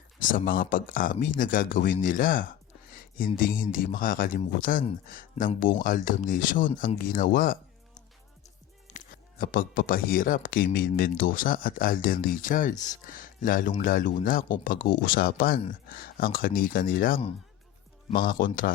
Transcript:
Sa mga pag-amin na gagawin nila, hinding-hindi makakalimutan ng buong AlDub Nation ang ginawa na pagpapahirap kay Maine Mendoza at Alden Richards, lalong-lalo na kung pag-uusapan ang kani-kanilang mga kontrata.